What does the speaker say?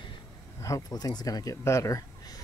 Hopefully things are going to get better.